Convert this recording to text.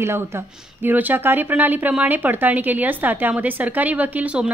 दिला होता. ब्युरोच्या कार्यप्रणालीप्रमाणे पडताळणी केली असता त्यामध्ये सरकारी वकील सोमनाथ.